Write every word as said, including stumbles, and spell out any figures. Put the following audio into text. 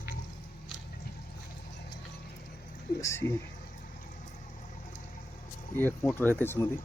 अशी एक मोटर आहे त्याच्यामध्ये.